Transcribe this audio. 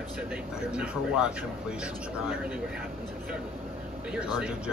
Thank you for watching. Please subscribe. What happens in federal court. Georgia.